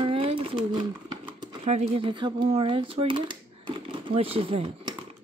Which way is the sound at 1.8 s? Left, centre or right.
Right.